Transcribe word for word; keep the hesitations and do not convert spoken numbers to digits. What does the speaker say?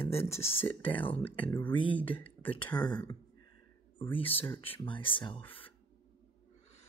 And then to sit down and read the term, research myself.